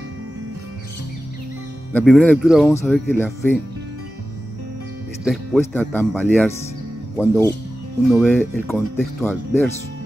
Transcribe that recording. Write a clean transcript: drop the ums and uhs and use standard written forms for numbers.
En la primera lectura vamos a ver que la fe está expuesta a tambalearse cuando uno ve el contexto adverso.